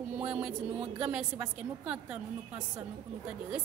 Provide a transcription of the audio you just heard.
Mwen di nou yon gran mèsi paske nou pran tan nou, nou pran san nou pou nou tande.